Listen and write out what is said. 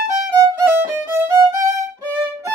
(no speech)